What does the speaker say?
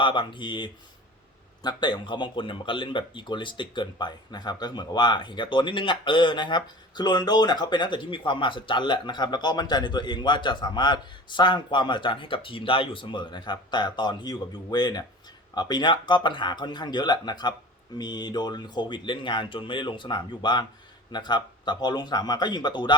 บางที นักเตะของเขาบางคนเนี่ยมันก็เล่นแบบ egoistic เกินไปนะครับก็เหมือนกับว่าเห็นแก่ตัวนิดนึงอ่ะเออนะครับคือโรนัลโดเนี่ยเขาเป็นนักเตะที่มีความมหัศจรรย์แหละนะครับแล้วก็มั่นใจในตัวเองว่าจะสามารถสร้างความมหัศจรรย์ให้กับทีมได้อยู่เสมอนะครับแต่ตอนที่อยู่กับยูเว่เนี่ย ปีนี้ก็ปัญหาค่อนข้างเยอะแหละนะครับมีโดนโควิดเล่นงานจนไม่ได้ลงสนามอยู่บ้างนะครับแต่พอลงสนามมาก็ยิงประตูได้